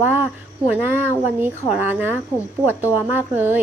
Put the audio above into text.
ว่าหัวหน้าวันนี้ขอลานะ ผมปวดตัวมากเลย